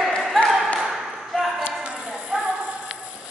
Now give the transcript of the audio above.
Come on. Jump, that's my bad. Come on.